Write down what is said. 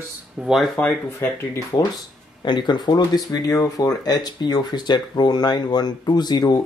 Wi-Fi to factory defaults, and you can follow this video for HP OfficeJet Pro 9120